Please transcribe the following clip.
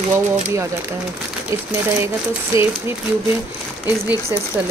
हुआ हुआ भी आ जाता है। इसमें रहेगा तो safely tube easily access कर।